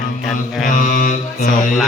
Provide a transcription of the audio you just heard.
การเงิน โชคลาภ